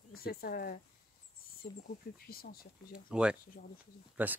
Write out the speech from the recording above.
C'est beaucoup plus puissant sur plusieurs jours, ce genre de choses. Parce